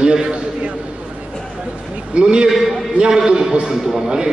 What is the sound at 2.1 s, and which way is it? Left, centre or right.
Speech, right.